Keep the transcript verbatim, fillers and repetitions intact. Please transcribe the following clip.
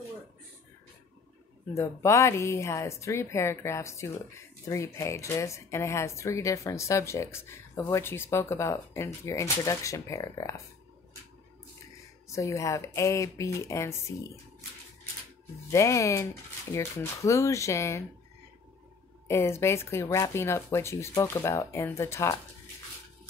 The body has three paragraphs to three pages, and it has three different subjects of what you spoke about in your introduction paragraph. So you have A, B, and C. Then your conclusion is basically wrapping up what you spoke about in the top.